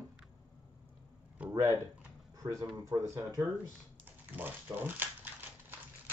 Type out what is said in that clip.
Red Prism for the Senators, Mark Stone.